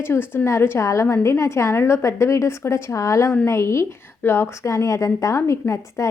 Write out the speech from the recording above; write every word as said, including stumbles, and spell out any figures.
చూస్తున్నారు చాలామంది. నా ఛానల్లో పెద్ద వీడియోస్ కూడా చాలా ఉన్నాయి, వ్లాగ్స్ కానీ అదంతా మీకు నచ్చుతాయి.